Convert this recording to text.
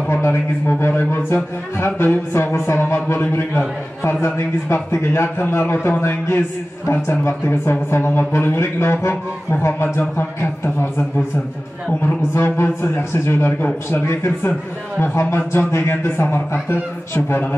Bahorlaringiz muborak bo'lsin. Har doim sog' va salomat bo'lib yuringlar. Farzandingiz baxtiga, yaqinlar, ota-onangiz barchani baxtiga sog' va salomat bo'lib yuring. Ilohim Muhammadjon ham katta farzand bo'lsin. Umri uzoq bo'lsin, yaxshi joylarga o'qishlarga kirsin. Muhammadjon deganda Samarqandda shu bolani.